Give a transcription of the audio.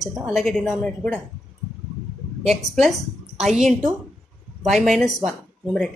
చేద్దాం. అలాగే డినామినేటర్ కూడా x plus I into y minus 1 numerator.